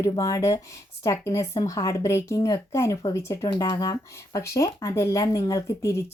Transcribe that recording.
ഒരുപാട് സ്റ്റക്നെസ്സും ഹാർട്ട് ബ്രേക്കിങ്ങും ഒക്കെ അനുഭവിച്ചിട്ടുണ്ടാകാം. പക്ഷേ അതെല്ലാം നിങ്ങൾക്ക് തിരിച്ചു.